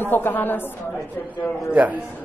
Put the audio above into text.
Pocahontas? Yeah.